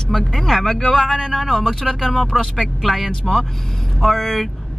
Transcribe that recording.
Ayun nga, maggawa ka na ng ano, magsulat ka ng mga prospect clients mo or